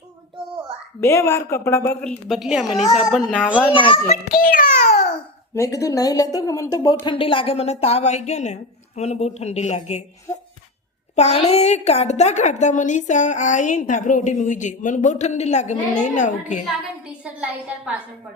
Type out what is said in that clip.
બે વાર કપડાં બદલ્યા મનીષા, પણ નાવા ના જાય. મેં કીધું નહીં લેતો કે મને તો બહુ ઠંડી લાગે, મને તાવ આવી ગયો ને, મને બહુ ઠંડી લાગે. પાણી કાઢતા કાઢતા મનીષા આવીને ધાબરો ઉઠીને ઉઈ જઈ, મને બહુ ઠંડી લાગે, મને નહીં નાવું કે. લાગે ને ટી શર્ટ લાવી તાર પાછળ પડે.